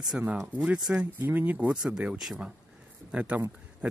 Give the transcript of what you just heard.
На улице имени Гоце Делчева. На этом